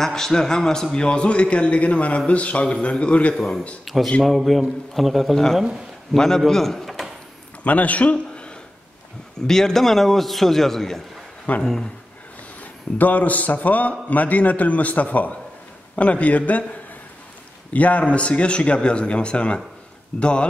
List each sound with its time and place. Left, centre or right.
0.0 s a man's voice: centre; by 3.3 s left
3.3 s a man's voice: centre
7.6 s a man's voice: left
9.5 s a man's voice: centre
11.5 s a man's voice: left
12.9 s a man's voice: left
17.7 s a man's voice: left